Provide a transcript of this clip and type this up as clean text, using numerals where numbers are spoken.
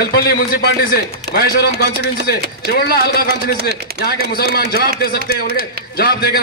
Jalpally municipality से, Maheshwaram constituency से, चेवड़ला हल्का कॉन्स्टिट्यूंसी से यहाँ के मुसलमान जवाब दे सकते हैं, उनके जवाब देकर।